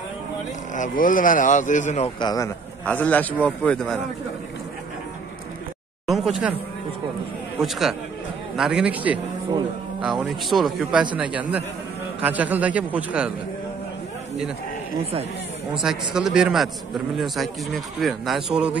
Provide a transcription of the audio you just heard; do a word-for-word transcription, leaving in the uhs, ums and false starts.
Ha, bo'ldi mana hozir o'zini olib qo'ydi mana. Hazillashib olib qo'ydi mana. To'm qo'chqormi? Qo'chqor. Qo'chqor. Nariginikichi? So'liq. Ha, o'n ikki so'liq ko'paysin ekanda. Qancha qildi aka bu qo'chqorni? Endi o'n sakkiz. o'n sakkiz qildi, bermadi. bir million sakkiz yuz ming qilib berdi. Nari so'liqni.